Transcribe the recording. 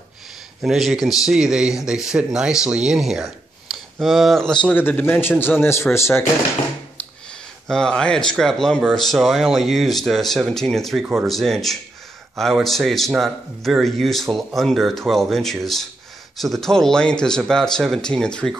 And as you can see, they fit nicely in here. Let's look at the dimensions on this for a second. I had scrap lumber, so I only used 17 3/4 inch. I would say it's not very useful under 12 inches. So the total length is about 17 3/4.